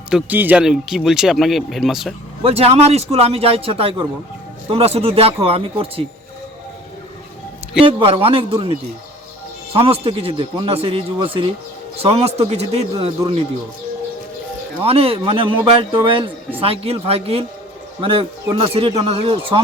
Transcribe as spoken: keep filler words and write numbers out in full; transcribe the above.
তো কি জান, কি বলছে আপনাকে হেডমাস্টার? বলছে আমার স্কুল, আমি যা ইচ্ছা তাই করব, তোমরা শুধু দেখো আমি করছি। অনেকবার অনেক দুর্নীতি, সমস্ত কিছুতে, কন্যাশ্রী, যুবশ্রী, সমস্ত কিছুতেই দু- দুর্নীতি। ও অনেক মানে মোবাইল টোবাইল, সাইকেল ফাইকেল, মানে কন্যাশ্রী টন্যাশ্রী।